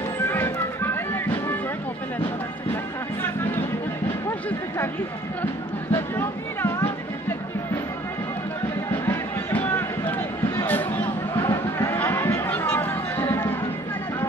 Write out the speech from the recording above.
On dirait qu'on fait la traversée de la France. Pas juste de Paris.